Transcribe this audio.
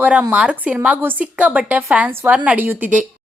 ಅವರ ಮಾರ್ಕ್ ಸಿನಿಮಾಗೂ ಸಿಕ್ಕಾಪಟ್ಟೆ fans war ನಡೆಯುತ್ತಿದೆ.